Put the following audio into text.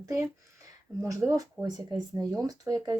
Можливо, в когось якесь знайомство якесь.